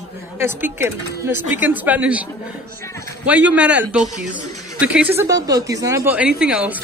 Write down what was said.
Speak in Spanish. Why are you mad at Belkys? The case is about Belkys, not about anything else.